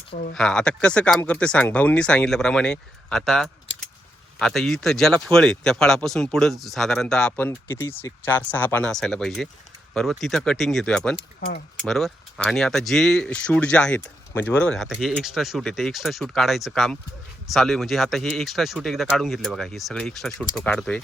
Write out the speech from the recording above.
हा, आता कसं काम करतोय सांग. भाऊंनी सांगितल्याप्रमाणे आता आता इथं ज्याला फळ आहे त्या फळापासून पुढं साधारणतः आपण किती एक 4-6 पानं असायला पाहिजे, बरोबर? तिथं कटिंग घेतोय आपण. बरोबर. आणि आता जे शूट जे आहेत म्हणजे, बरोबर आहे, आता हे एक्स्ट्रा शूट आहे, ते एक्स्ट्रा शूट काढायचं काम चालू आहे. म्हणजे आता हे एक्स्ट्रा शूट एकदा काढून घेतले बघा, हे सगळे एक्स्ट्रा शूट तो काढतोय.